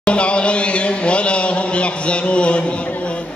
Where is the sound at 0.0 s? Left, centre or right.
Left.